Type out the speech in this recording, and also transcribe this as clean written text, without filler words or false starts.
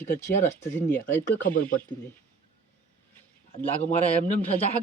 શિખર ચિયા રસ્તેથી નીકળે કોઈ ખબર પડતી નહીં. આજ લાગે મારા એમને એમ સજા.